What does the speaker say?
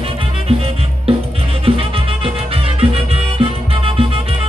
(no speech)